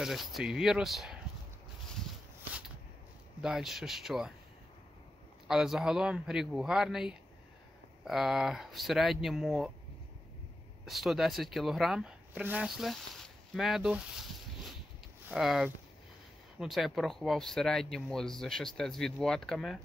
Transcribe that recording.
Через цей вірус. Далі що? Але загалом рік був гарний. В середньому 110 кг принесли меду. Ну, це я порахував в середньому з 6 з відводками.